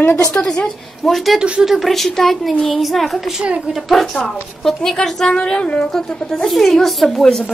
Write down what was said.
Надо что-то сделать. Может, эту что-то прочитать на ней. Я не знаю, как еще какой-то портал. Вот мне кажется, оно реально как-то подозрительно. Если ее с собой забрать.